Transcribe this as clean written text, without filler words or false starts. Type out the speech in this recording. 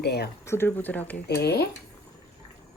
돼요. 부들부들하게. 네.